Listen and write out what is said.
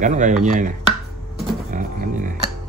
Gắn vào đây như này này. Đó, gắn như này.